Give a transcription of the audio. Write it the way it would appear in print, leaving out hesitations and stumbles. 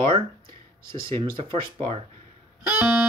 Bar. It's the same as the first bar.